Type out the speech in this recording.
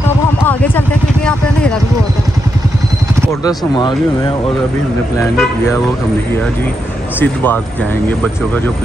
तो अब हम आगे चलते हैं क्योंकि यहाँ पे अंधेरा भी बहुत है। ऑर्डर हम आ गए हुए हैं और अभी हमने प्लान जो किया है वो हमने किया जी सिद्धबाद जाएंगे, बच्चों का जो।